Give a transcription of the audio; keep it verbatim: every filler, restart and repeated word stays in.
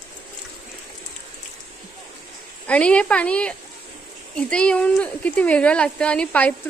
आणि हे पाणी इथे येऊन किती वेगळं लागतं आणि पाईप.